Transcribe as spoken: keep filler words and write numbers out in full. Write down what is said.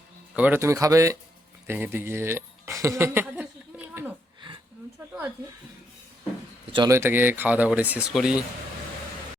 কবেটা তুমি খাবে? দেখে দিকে। ছোট আছি। চলো এটাকে খাওয়া দাওয়া করে শেষ করি।